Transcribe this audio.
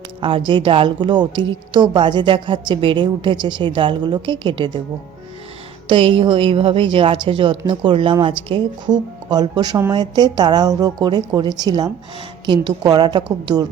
আর যেই ডালগুলো অতিরিক্ত বাজে দেখাচ্ছে, বেড়ে উঠেছে, সেই ডালগুলোকে কেটে দেব। তো এইভাবেই যে গাছের যত্ন করলাম আজকে। খুব অল্প সময়েতে তাড়াহুড়ো করে করেছিলাম, কিন্তু করাটা খুব।